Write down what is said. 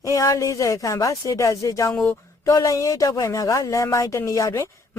အင်အား40ခန့်ပါစစ်တပ်စစ်ကြောင်းကိုတော်လှန်ရေးတပ်ဖွဲ့များကလမ်းပိုင်းတနေရာတွင်